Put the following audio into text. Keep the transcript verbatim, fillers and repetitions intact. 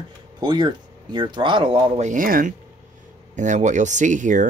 Pull your, your throttle all the way in, and then what you'll see here.